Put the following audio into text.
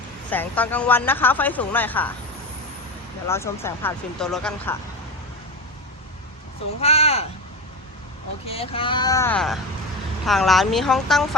แสงตอนกลางวันนะคะ ไฟสูงหน่อยค่ะ เดี๋ยวเราชมแสงผ่านฟิล์มตัวรถกันค่ะ สูงค่ะ โอเคค่ะ ทางร้านมีห้องตั้งไฟ